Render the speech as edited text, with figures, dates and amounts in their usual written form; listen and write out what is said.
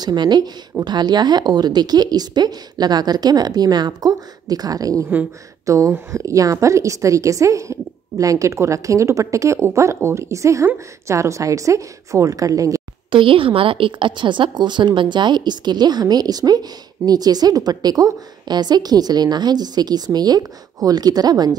मैंने उठा लिया है और देखिए इस पे लगा करके मैं आपको दिखा रही हूँ। तो यहाँ पर इस तरीके से ब्लैंकेट को रखेंगे दुपट्टे के ऊपर और इसे हम चारों साइड से फोल्ड कर लेंगे। तो ये हमारा एक अच्छा सा कुशन बन जाए, इसके लिए हमें इसमें नीचे से दुपट्टे को ऐसे खींच लेना है, जिससे कि इसमें ये एक होल की तरह बन जाए।